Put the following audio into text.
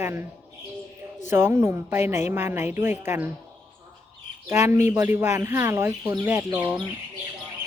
กัน สองหนุ่มไปไหนมาไหนด้วยกัน การมีบริวาร500คนแวดล้อม